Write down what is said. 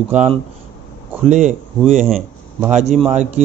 दुकान खुले हुए हैं। भाजी मार्केट।